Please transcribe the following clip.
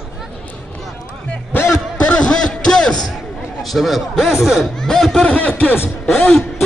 1.48. Ishlamayapti. Do'stlar, 1.48.